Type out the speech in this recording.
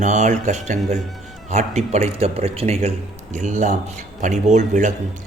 நாள் கஷ்டங்கள், ஆட்டி படைத்த பிரச்சனைகள் எல்லாம் பனிபோல் விலகும்.